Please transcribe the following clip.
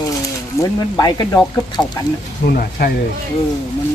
เหมือนใบกับดอกเกือบเท่ากันน่ะ นู่นน่ะใช่เลย เออมัน